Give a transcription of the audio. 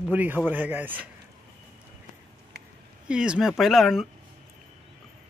बुरी खबर है गाइस, इसमें पहला।